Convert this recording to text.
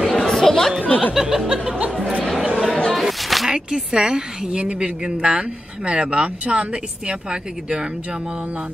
Solak mı? Herkese yeni bir günden merhaba. Şu anda İstinye Park'a gidiyorum. Jo Malone'la.